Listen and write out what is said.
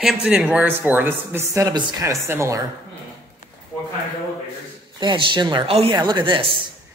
Hampton and Royersford, this setup is kind of similar. What kind of elevators? They had Schindler. Oh yeah, look at this.